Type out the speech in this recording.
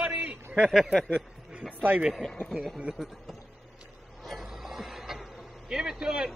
Stay there. Give it to it.